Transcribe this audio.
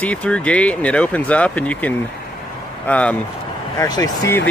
See-through gate, and it opens up and you can actually see